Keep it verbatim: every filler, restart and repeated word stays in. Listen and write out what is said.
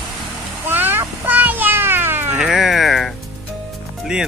Apa ya? É. Lindo.